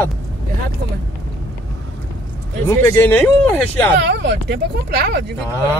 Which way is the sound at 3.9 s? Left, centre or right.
Right.